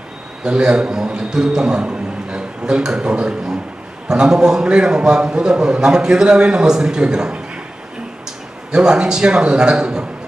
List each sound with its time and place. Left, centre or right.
0.4 s a man's voice: centre
8.7 s a man's voice: centre